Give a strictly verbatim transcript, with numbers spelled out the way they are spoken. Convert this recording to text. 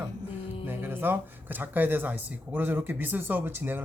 네. 네, 그래서 그 작가에 대해서 알 수 있고, 그래서 이렇게 미술 수업을 진행을.